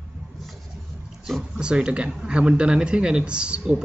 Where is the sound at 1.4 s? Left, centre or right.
Centre.